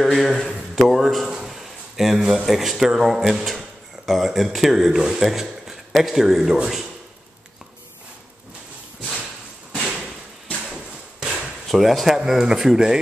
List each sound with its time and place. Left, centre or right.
0.0 s a man's voice: centre
9.8 s a sound: centre
10.7 s hammer: centre
11.6 s speech: centre
12.2 s speech: centre